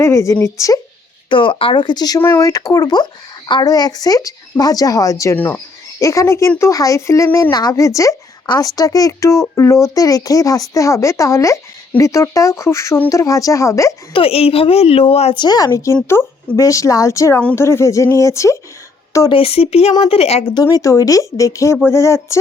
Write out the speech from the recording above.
ভেজে নিচ্ছি। তো আরও কিছু সময় ওয়েট করব আরও এক সাইড ভাজা হওয়ার জন্য। এখানে কিন্তু হাই ফ্লেমে না ভেজে আঁচটাকে একটু লোতে রেখেই ভাজতে হবে, তাহলে ভিতরটাও খুব সুন্দর ভাজা হবে। তো এইভাবে লো আছে আমি কিন্তু বেশ লালচে রং ধরে ভেজে নিয়েছি। তো রেসিপি আমাদের একদমই তৈরি, দেখেই বোঝা যাচ্ছে।